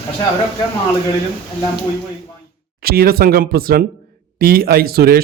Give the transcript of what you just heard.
പക്ഷെ അവരൊക്കെ മാളുകളിലും എല്ലാം പോയി പോയി വാങ്ങി. ക്ഷീരസംഘം president TI Suresh.